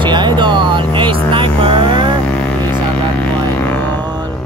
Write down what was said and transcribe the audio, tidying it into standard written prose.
Si Idol, A Sniper. Isagat mo, Idol.